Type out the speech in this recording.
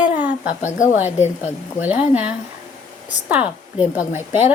Papagawa. Then pag wala na, stop. Then pag may pera.